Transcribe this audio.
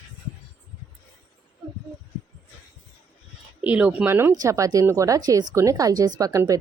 ఈలోపు మనం చపాతీని కూడా చేసుకుని కాల్చేసి పక్కన.